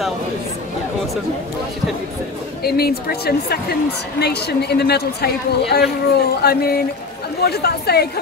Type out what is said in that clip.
Is awesome. She totally deserves it. It means Britain second nation in the medal table overall. I mean, what does that say?